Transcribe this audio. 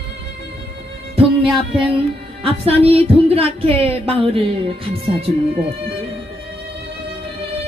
동네 앞엔 앞산이 동그랗게 마을을 감싸주는 곳.